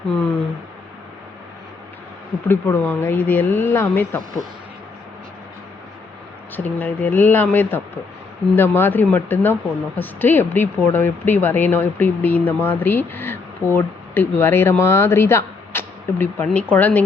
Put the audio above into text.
இப்படி போடுவாங்க. இது எல்லாமே தப்பு, சரிங்களா? இது எல்லாமே தப்பு. இந்த மாதிரி மட்டும்தான் போடணும். ஃபஸ்ட்டு எப்படி போடணும், எப்படி வரையணும், எப்படி இப்படி இந்த மாதிரி போட்டு வரைகிற மாதிரி தான் இப்படி பண்ணி குழந்தைங்க.